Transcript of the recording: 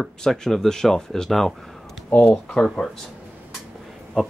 Section of this shelf is now all car parts. Up